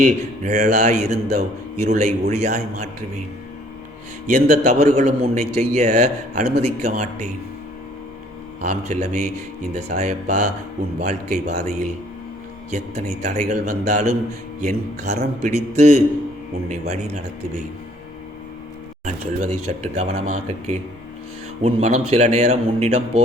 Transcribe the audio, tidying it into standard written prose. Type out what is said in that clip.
நிழலாய் இருந்த இருளை ஒளியாய் மாற்றுவேன். எந்த தவறுகளும் உன்னை செய்ய அனுமதிக்க மாட்டேன். ஆம் செல்லமே, இந்த சாயப்பா உன் வாழ்க்கை பாதையில் எத்தனை தடைகள் வந்தாலும் என் கரம் பிடித்து உன்னை வழி நடத்துவேன். நான் சொல்வதை சற்று கவனமாக கேள். உன் மனம் சில நேரம் உன்னிடம்.